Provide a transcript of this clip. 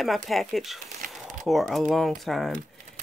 My package for a long time.